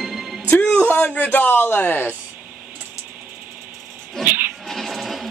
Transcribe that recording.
$200!